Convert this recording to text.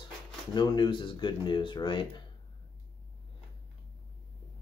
No news is good news, right?